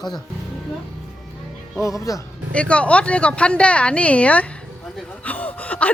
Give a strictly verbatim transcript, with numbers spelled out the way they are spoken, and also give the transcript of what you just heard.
가자. 어, 가보자. 이거 옷 이거 반대 아니에요? 반대가?